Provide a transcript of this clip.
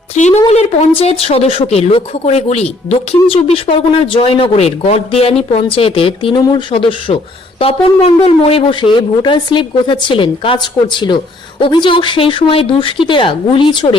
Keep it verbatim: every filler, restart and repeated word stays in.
তৃণমূলের পঞ্চায়েত সদস্যকে লক্ষ্য করে গুলি। দক্ষিণ চব্বিশ পরগনার জয়নগরের গড়দেয়ানি পঞ্চায়েতের তৃণমূল সদস্য তপন মণ্ডল মোড়ে বসে ভোটার স্লিপ গোছাচ্ছিলেন, কাজ করছিল। অভিযোগ, সেই সময় দুষ্কৃতীরা গুলি ছোড়ে।